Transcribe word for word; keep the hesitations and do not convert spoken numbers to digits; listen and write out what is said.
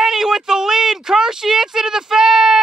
Annie with the lead. Kershey hits into the fence.